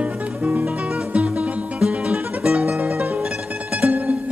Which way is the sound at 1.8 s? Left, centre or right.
Centre.